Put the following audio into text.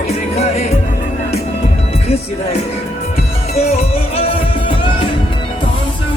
ใคร คือสิได้ โอ้ ตอน